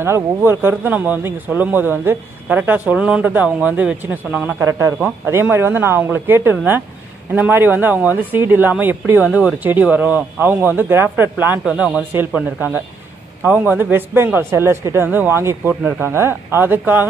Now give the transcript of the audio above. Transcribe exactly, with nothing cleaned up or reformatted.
அதனால் ஒவ்வொரு கருத்தும் நம்ம வந்து இங்கே சொல்லும் போது வந்து கரெக்டாக சொல்லணுன்றது அவங்க வந்து வச்சுன்னு சொன்னாங்கன்னா கரெக்டாக இருக்கும். அதே மாதிரி வந்து நான் அவங்கள கேட்டிருந்தேன், இந்த மாதிரி வந்து அவங்க வந்து சீடு இல்லாமல் எப்படி வந்து ஒரு செடி வரும், அவங்க வந்து கிராஃப்டட் பிளான்ட் வந்து அவங்க வந்து சேல் பண்ணியிருக்காங்க. அவங்க வந்து வெஸ்ட் பெங்கால் செல்லர்ஸ் கிட்ட வந்து வாங்கி போட்டுன்னு இருக்காங்க. அதுக்காக.